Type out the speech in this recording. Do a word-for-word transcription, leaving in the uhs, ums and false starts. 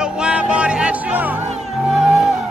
Wide body action.